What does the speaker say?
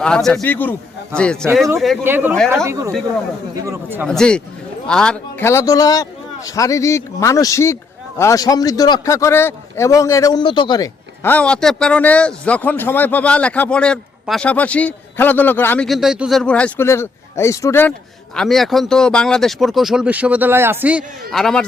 আচ্ছা। B group. জি আচ্ছা। এ group ভাইয়েরা, বি গ্রুপ আমরা। জি, আর খেলাধুলা শারীরিক মানসিক সমৃদ্ধ রক্ষা করে এবং এটা উন্নত করে। হ্যাঁ, অতএব কারণে যখন সময় পাবা লেখাপড়ার পাশাপাশি খেলাধুলা করে। আমি কিন্তু এই তুজারপুর হাই স্কুলের স্টুডেন্ট। আমি এখন তো বাংলাদেশ প্রকৌশল বিশ্ববিদ্যালয়ে আছি। আর আমার